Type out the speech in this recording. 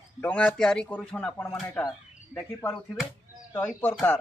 ଡଙ୍ଗା ତିଆରି କରୁଛନ୍, ଆପଣମାନେ ଏଟା ଦେଖିପାରୁଥିବେ। ତ ଏଇ ପ୍ରକାର।